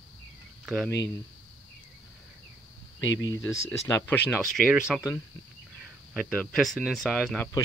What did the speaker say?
Cause I mean, maybe just it's not pushing out straight or something. Like the piston inside is not pushing.